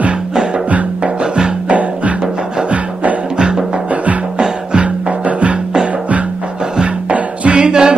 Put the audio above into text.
Çiğdem.